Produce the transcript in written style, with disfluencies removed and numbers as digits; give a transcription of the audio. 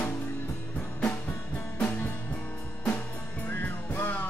Well,